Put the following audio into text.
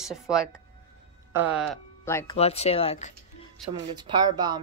If like let's say like someone gets powerbombed.